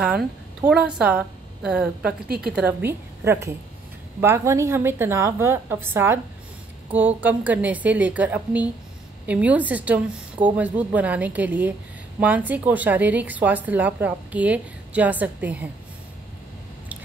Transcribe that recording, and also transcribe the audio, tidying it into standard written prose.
ध्यान थोड़ा सा प्रकृति की तरफ भी रखें। बागवानी हमें तनाव व अवसाद को कम करने से लेकर अपनी इम्यून सिस्टम को मजबूत बनाने के लिए मानसिक और शारीरिक स्वास्थ्य लाभ प्राप्त किए जा सकते हैं।